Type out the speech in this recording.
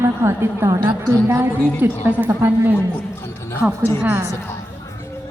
มาขอติดต่อรับคืนได้ที่จุดประชาสัมพันธ์1ขอบคุณค่ะ สถาน